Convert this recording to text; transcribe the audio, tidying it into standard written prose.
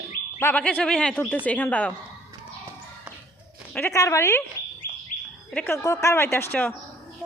বাবাকে ছবি হ্যাঁ তুলতেছি, এখানে দাঁড়াও। এটা কার বাড়ি? এটা কার বাড়িতে আসছো?